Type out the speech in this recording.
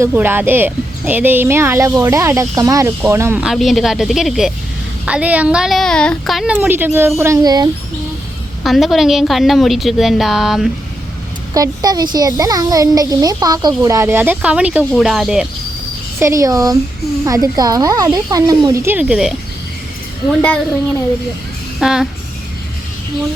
கூடாது, எதையுமே அளவோட அடக்கமாக இருக்கணும் அப்படின்ட்டு காட்டுறதுக்கு இருக்குது. அது அங்கால கண்ணை மூடிட்டு இருக்கிற ஒரு குரங்கு, அந்த குரங்கு ஏன் கண்ணை மூடிட்டு இருக்குதுண்டா? கெட்ட விஷயத்தை நாங்கள் என்றைக்குமே பார்க்கக்கூடாது, அதை கவனிக்கக்கூடாது, சரியோ? அதுக்காக அது கண்ணை மூடிட்டு இருக்குது. மூன்றாவது குரங்கு எனக்கு தெரியும். ஆ.